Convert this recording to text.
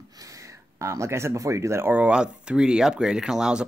Like I said before, you do that Auro 3D upgrade, it can allow us up